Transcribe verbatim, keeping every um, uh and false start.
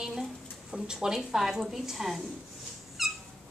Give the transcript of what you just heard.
From twenty-five would be ten.